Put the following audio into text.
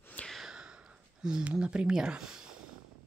Ну, например,